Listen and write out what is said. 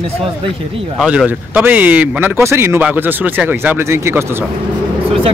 सोच्दैखेरि। हजुर हजुर, तपाईँ भन्नाले कसरी हिँड्नु भएको छ, सुरक्षाको हिसाबले चाहिँ के कस्तो छ? सुरक्षा।